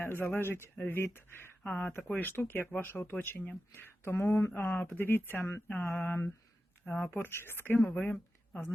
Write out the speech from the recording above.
Залежить від такої штуки, як ваше оточення. Тому подивіться, поруч з ким ви.